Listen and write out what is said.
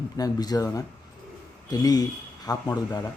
ಗುಂಪ್ನ್ಯಾಗ busy ಅದಾನ, ತಲೆ ಹಾಪ್ ಮಾಡೋದು ಬೇಡ.